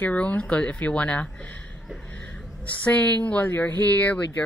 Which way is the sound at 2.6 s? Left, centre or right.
Left.